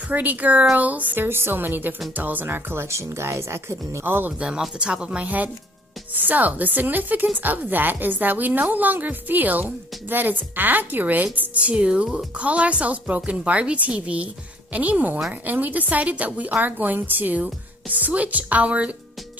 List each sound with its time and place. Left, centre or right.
0.1 s a woman's voice: right
1.1 s a woman's voice: right
2.9 s speech: right
4.0 s a woman's voice: right
4.4 s speech: centre
6.1 s a woman's voice: right
11.7 s a woman's voice: right